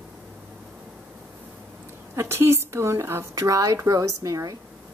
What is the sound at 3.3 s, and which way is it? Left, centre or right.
A woman's voice, right.